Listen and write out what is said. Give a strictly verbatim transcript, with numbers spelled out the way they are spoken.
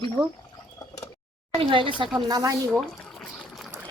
দিব। হয়ে গেছে, এখন নামাই নিব।